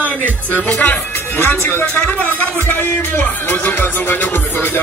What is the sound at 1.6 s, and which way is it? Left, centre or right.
Speech, left.